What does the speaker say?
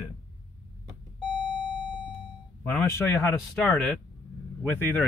But I'm going to show you how to start it with either